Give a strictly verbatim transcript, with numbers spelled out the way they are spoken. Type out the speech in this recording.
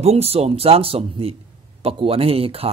Bung som chang som ni pakwana he kha.